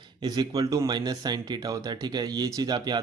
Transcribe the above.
Is equal to minus sine theta होता है, ठीक है। ये चीज आप याद।